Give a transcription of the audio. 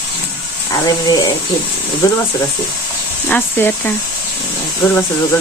আর এমনি কি গরু বাছুর আছে? আছে একটা। গরু বাছুর।